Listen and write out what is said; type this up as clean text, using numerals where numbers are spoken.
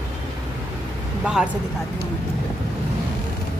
बाहर से दिखाती हूँ मैं।